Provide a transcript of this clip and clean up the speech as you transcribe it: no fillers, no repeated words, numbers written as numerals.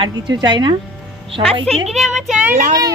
আর কিছু চাই না। সবাইকে শিগগিরই আমার চ্যানেল।